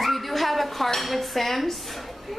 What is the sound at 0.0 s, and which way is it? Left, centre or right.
Dishes, centre.